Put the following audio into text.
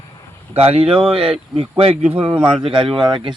গাড়িরও কয়েকদিন পর মানুষের গাড়িওয়ালারা।